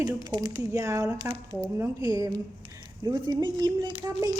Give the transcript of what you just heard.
ดูผมสียาวแล้วครับ ผมน้องเทม ดูสิไม่ยิ้มเลยครับไม่